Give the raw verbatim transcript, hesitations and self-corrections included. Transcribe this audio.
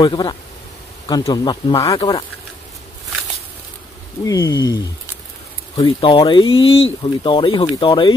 Rồi các bạn ạ, con chuồn bặt má các bạn ạ. Ui, hơi bị to đấy, hơi bị to đấy, hơi bị to đấy.